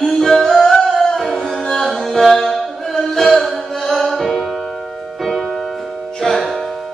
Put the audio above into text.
La, la, la, la, la. Try that.